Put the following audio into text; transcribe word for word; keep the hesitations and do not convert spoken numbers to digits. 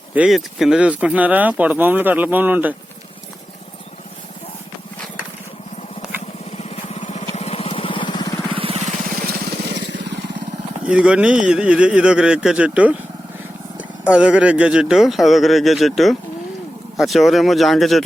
ఏ కింద చూసుకుంటున్నారా? పొడపాములు కట్టల పాములు ఉంటాయి. ఇదిగోని ఇది ఇది ఇదొక రెక్క చెట్టు, అదొక రెగ్గ చెట్టు, అదొక రెగ్గ చెట్టు, ఆ చివరేమో జాంకాయ చెట్టు.